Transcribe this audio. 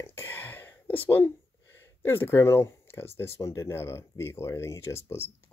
This one, there's the criminal, because this one didn't have a vehicle or anything. He just was